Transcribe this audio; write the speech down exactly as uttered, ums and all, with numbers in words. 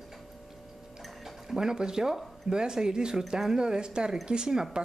Bueno, pues yo voy a seguir disfrutando de esta riquísima pasta.